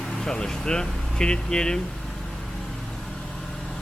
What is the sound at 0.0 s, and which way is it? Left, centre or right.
A man's voice, centre.